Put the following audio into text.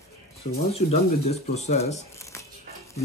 So once you're done with this process,